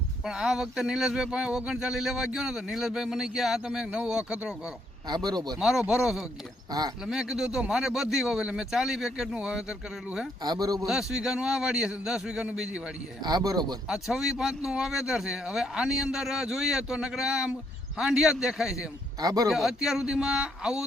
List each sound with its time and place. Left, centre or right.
0.3 s speech: centre
5.0 s speech: right
5.5 s a man's voice: centre
6.7 s speech: right
7.0 s a man's voice: centre
10.4 s speech: right
10.8 s speech: centre
13.2 s speech: right
13.8 s a man's voice: centre
19.2 s speech: right
19.5 s speech: centre